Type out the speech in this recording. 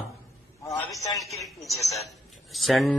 हाँ, अभी send click कीजिए सर। सेंड।